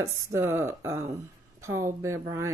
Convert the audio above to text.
That's the Paul Bear Bryant.